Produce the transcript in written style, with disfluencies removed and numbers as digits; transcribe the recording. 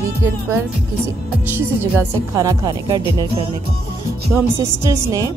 Weekend पर किसी अच्छी सी जगह से खाना खाने का, डिनर करने का। तो हम सिस्टर्स ने।